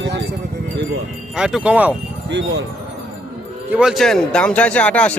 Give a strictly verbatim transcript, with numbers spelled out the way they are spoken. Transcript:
আর একটু কমাও। কি বল? কি বলছেন? দাম চাইছে আঠাশ।